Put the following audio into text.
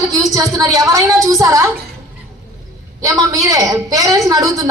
Use చేస్తున్నారు. ఎవరైనా చూసారా? ఏమో మీరే పేరెంట్స్ అడుగుతున్నా.